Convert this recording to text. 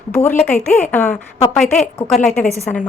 బూరెలకైతే పప్పు అయితే కుక్కర్లో అయితే వేసేసాను.